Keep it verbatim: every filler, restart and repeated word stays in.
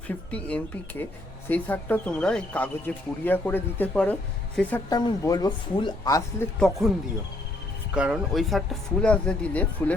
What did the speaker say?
Fifty NPK, সেই সারটা তোমরা এই কাগজে পুড়িয়া করে দিতে পারো। সেই সারটা আমি বলবো ফুল আসলে তখন দিও, কারণ ওই সারটা ফুল আসলে দিলে ফুলের।